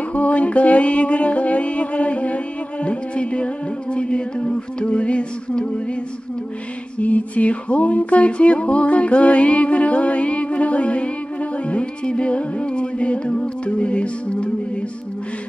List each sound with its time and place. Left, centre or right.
0.1 s music: left
7.0 s music: left